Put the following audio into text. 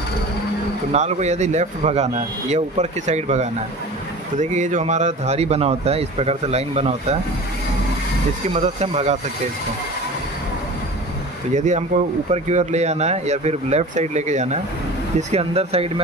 तो नाल को यदि लेफ्ट भगाना है या ऊपर की साइड भगाना है तो देखिए ये जो हमारा धारी बना होता है, इस प्रकार से लाइन बना होता है, इसकी मदद से हम भगा सकते हैं इसको। तो यदि हमको ऊपर की ओर ले आना है या फिर लेफ्ट साइड लेके जाना है तो इसके अंदर साइड में।